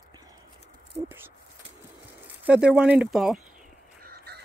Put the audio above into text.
Oops. But they're wanting to fall.